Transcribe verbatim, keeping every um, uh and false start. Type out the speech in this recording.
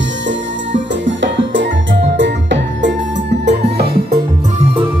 (no speech)